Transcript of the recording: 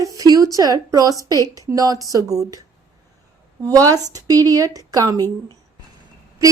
Future prospect not so good. Worst period coming.